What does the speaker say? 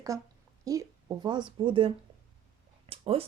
І у вас буде ось.